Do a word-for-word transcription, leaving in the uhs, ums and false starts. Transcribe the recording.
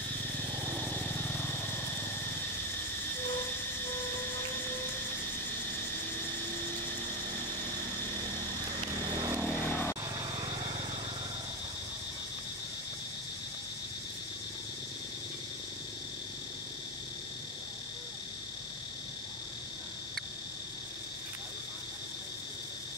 (no speech)